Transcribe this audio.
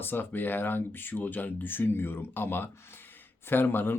Asaf Bey'e herhangi bir şey olacağını düşünmüyorum ama Ferman'ın